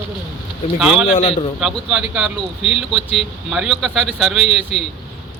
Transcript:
మీకు ఏం కావాలంటే కావాలంటున్నారు? ప్రభుత్వ అధికారులు ఫీల్డ్కి వచ్చి మరి ఒక్కసారి సర్వే చేసి.